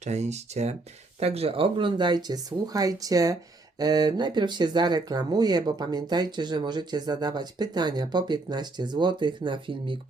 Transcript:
Szczęście. Także oglądajcie, słuchajcie. Najpierw się zareklamuję, bo pamiętajcie, że możecie zadawać pytania po 15 zł na filmik.